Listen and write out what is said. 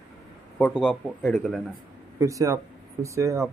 Photo को आपको add कर लेना है। फिर से आप।